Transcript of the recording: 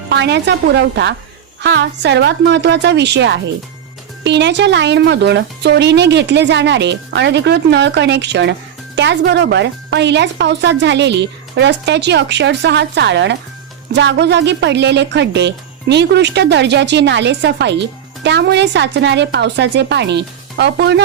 पाण्याचा पुरवठा हा सर्वात महत्त्वाचा विषय आहे. पिण्याच्या लाईनमधून चोरीने घेतले जाणारे अनधिकृत नळ कनेक्शन, त्याचबरोबर पहिल्याच पावसात झालेली रस्त्याची अक्षरशः चाळण, जागोजागी पडलेले खड्डे, निकृष्ट दर्जाची नालेसफाई, त्यामुळे साचणारे पावसाचे पाणी, अपूर्ण.